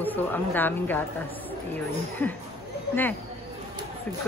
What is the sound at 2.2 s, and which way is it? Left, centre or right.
Speech, centre.